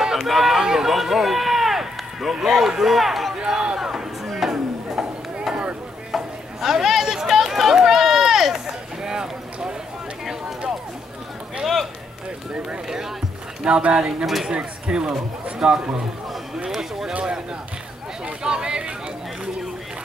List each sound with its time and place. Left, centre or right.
0.0 s run: centre
2.3 s speech: centre
3.3 s a sound: centre
4.3 s chop: centre
6.1 s chatter: centre
11.6 s run: centre
13.7 s speech: centre
14.2 s speech: centre
14.5 s speech: centre
16.5 s a sound: centre
17.1 s speech: centre
18.2 s a sound: centre